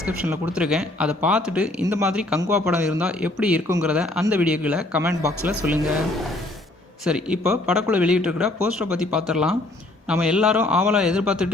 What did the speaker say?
டிஸ்கிரிப்ஷனில் கொடுத்துருக்கேன். அதை பார்த்துட்டு இந்த மாதிரி கங்குவா படம் இருந்தால் எப்படி இருக்குங்கிறத அந்த வீடியோக்களை கமெண்ட் பாக்ஸில் சொல்லுங்கள். சரி, இப்போ படக்குழு வெளியிட்டிருக்கிற போஸ்டரை பற்றி பார்த்துடலாம். நம்ம எல்லாரும் ஆவலாக எதிர்பார்த்துட்டு